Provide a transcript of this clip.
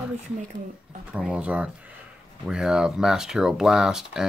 Promos are. We have Masked Hero Blast.